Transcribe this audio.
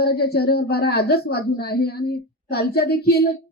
चेहऱ्यावर 12 आजच वाजून आहे आणि कालच्या देखील.